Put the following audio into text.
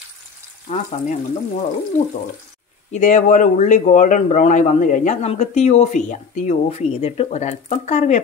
ആ സമയം കൊണ്ട് മുളക് മൂത്തോളും. ഇതേപോലെ ഉള്ളി ഗോൾഡൻ ബ്രൗണായി വന്നു കഴിഞ്ഞാൽ നമുക്ക് തീ ഓഫ് ചെയ്യാം. തീ ഓഫ് ചെയ്തിട്ട് ഒരല്പം.